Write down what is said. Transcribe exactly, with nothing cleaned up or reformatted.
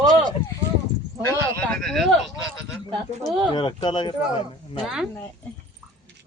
हो काकू, काकू. रक्त लागत नाही. हा? नाही.